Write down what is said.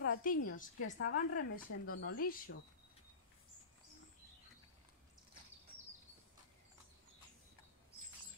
Ratiños que estaban remexendo no lixo.